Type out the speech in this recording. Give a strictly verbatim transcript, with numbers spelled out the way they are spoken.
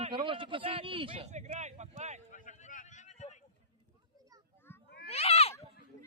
Хорош, тільки сильніше. Выше играй, Патлай.